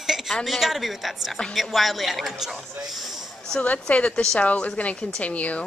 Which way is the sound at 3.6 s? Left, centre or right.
Left.